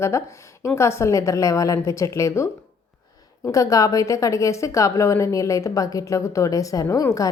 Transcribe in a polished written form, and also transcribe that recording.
కదా, ఇంకా అసలు నిద్ర లేవాలనిపించట్లేదు. ఇంకా గాబు అయితే కడిగేసి గాబులో ఉన్న నీళ్ళు అయితే బకెట్లోకి తోడేశాను. ఇంకా.